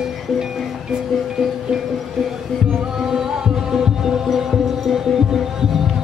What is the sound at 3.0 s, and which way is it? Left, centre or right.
Music, centre.